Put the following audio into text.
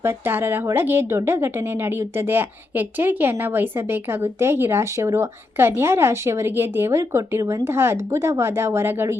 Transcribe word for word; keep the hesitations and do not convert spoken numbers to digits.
ಇಪ್ಪತ್ತಾರರ ಒಳಗೆ ದೊಡ್ಡ ಘಟನೆ ನಡೆಯುತ್ತದೆ. ಎಚ್ಚರಿಕೆಯನ್ನು ವಹಿಸಬೇಕಾಗುತ್ತೆ ಈ ರಾಶಿಯವರು. ಕನ್ಯಾ ರಾಶಿಯವರಿಗೆ ದೇವರು ಕೊಟ್ಟಿರುವಂತಹ ಅದ್ಭುತವಾದ ವರಗಳು.